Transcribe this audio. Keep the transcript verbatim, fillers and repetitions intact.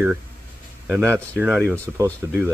And that's, you're not even supposed to do that.